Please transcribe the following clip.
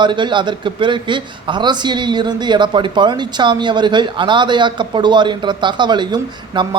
அதற்கு பிறகு அரசியலில் இருந்து எடப்பாடி பழனிசாமி அவர்கள் அனாதையாக்கப்படுவார் என்ற தகவலையும் நம்ம